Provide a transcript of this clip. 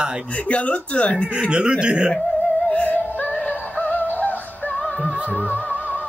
Lagi. Gak lucu anjing. Gak lucu ya? Aduh, serius.